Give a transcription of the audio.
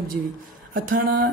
જેવી. અથાણા.